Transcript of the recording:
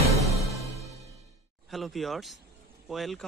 Hello viewers, welcome.